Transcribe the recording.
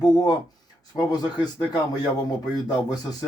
Було з правозахисниками, я вам оповідав, в СССР.